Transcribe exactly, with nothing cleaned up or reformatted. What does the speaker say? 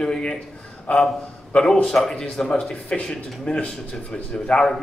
Doing it, um, but also it is the most efficient administratively to do it. Our